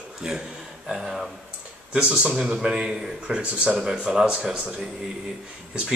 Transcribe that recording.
Yeah. This is something that many critics have said about Velázquez, that his